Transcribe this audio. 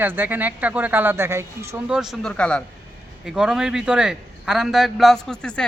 দেখেন একটা করে কালার দেখায়, কি সুন্দর সুন্দর কালার। এই গরমের ভিতরে আরামদায়ক ব্লাউজ খুঁজতেছে।